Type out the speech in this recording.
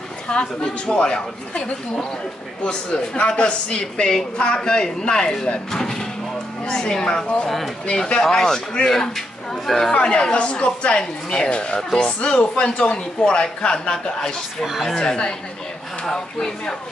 你错了。它有没有毒？不是，那个锡杯它可以耐冷，你信吗？你的 ice cream，你放两个 scoop 在里面，你15分钟你过来看，那个 ice cream 还在里面。